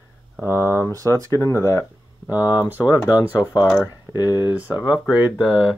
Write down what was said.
So let's get into that. So what I've done so far is I've upgraded the